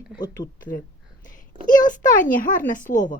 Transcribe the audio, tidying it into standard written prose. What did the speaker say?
Отут. І останнє гарне слово.